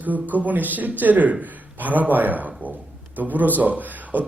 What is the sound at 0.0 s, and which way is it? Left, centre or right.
A man's voice, right.